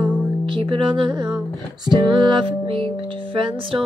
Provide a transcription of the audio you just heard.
Keep it on the low. Still in love with me, but your friends don't.